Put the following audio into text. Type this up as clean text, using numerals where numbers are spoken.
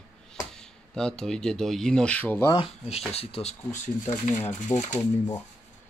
Táto ide do Jinošova. Ešte si to skúsim tak nejak bokom mimo.